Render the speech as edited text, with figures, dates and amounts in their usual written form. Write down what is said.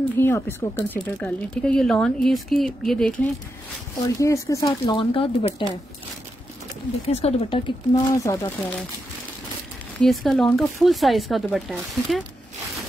ही आप इसको कंसिडर कर लें, ठीक है। ये लॉन, ये इसकी, ये देख लें, और ये इसके साथ लॉन का दुपट्टा है। देखें इसका दुपट्टा कितना ज़्यादा प्यारा है। ये इसका लॉन का फुल साइज़ का दुपट्टा है, ठीक है।